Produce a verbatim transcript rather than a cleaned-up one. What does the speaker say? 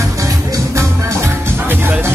Jadi balik.